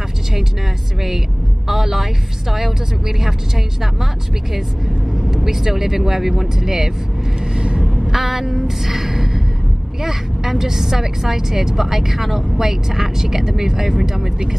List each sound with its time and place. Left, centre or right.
1.7 s a woman's voice: centre
5.1 s a woman's voice: centre
7.5 s vehicle: right
7.8 s a sound: centre
10.0 s a woman's voice: centre